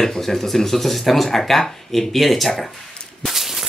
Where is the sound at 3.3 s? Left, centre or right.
Centre.